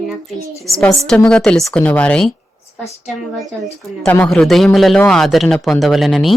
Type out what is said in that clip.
స్పష్టముగా తెలుసుకున్న వారై స్పష్టముగా తెలుసుకున్న తమ హృదయములలో ఆదరణ పొందవలెనని.